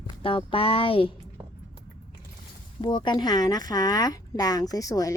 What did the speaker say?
ต่อไป บัวกันหานะคะ ด่างสวยๆ